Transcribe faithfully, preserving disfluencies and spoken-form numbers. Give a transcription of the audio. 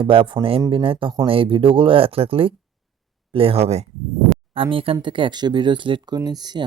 বা ফোনে এমবি নাই, তখন এই ভিডিওগুলো একলা একলাই প্লে হবে। আমি এখান থেকে একশো ভিডিও সিলেক্ট করে নিচ্ছি।